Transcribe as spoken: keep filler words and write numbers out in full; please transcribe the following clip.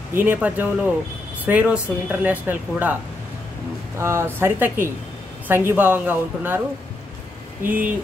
ఈ నేపథ్యంలో స్వేరోస్ ఇంటర్నేషనల్ కూడా సరితకి సంఘీభావంగా ఉంటున్నారు. ఈ.